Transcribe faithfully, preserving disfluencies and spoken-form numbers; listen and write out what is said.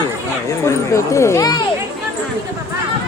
கூட்டிகிட்டு போயிட்டு.